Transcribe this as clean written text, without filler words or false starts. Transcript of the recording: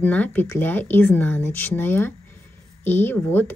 Одна петля изнаночная, и вот